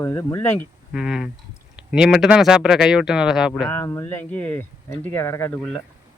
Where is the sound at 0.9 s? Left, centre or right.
Centre.